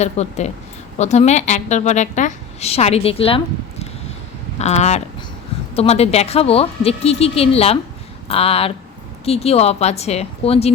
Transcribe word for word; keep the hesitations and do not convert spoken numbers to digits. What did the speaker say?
করতে। প্রথমে একটার পর একটা শাড়ি দেখলাম, আর তোমাদের দেখাবো যে কি কি কিনলাম আর কি কি অফ আছে, কোন জিনিস।